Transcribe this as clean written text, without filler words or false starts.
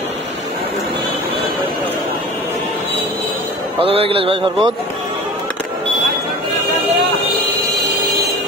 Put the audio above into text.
কত করে গ্লাস ভাই শরবত?